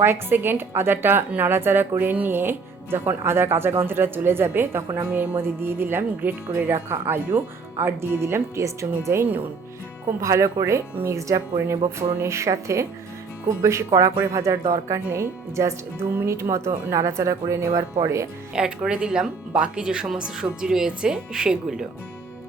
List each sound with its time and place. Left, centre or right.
0.0 s speech: right
6.9 s speech: right
18.5 s speech: centre